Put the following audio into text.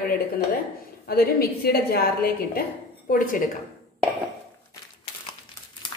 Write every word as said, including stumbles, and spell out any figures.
ഇവിടെ എടുക്കുന്നത്. അതൊരു മിക്സിയുടെ ജാറിലേക്കിട്ട് പൊടിച്ചെടുക്കാം.